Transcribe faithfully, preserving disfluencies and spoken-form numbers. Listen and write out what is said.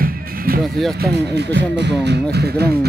Entonces ya están empezando con este gran